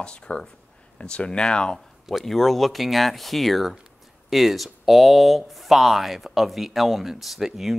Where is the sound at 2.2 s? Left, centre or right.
Centre.